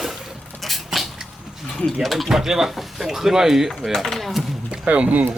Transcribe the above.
เดี๋ยวมันจวดเลยว่ะต้องขึ้น ขึ้นมาอีกไปอ่ะ ให้ผมมึง